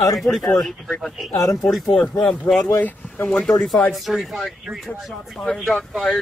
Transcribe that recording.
Adam 44. Adam 44. We're on Broadway and 135 Street. We took shots fired.